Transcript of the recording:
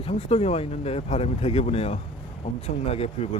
향수동에 와 있는데 바람이 되게 부네요. 엄청나게 불고.